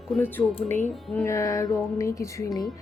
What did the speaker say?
কোনো চোখ নেই, রং নেই, কিছুই নেই।